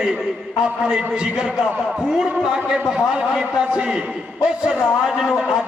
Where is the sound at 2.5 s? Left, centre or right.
Centre.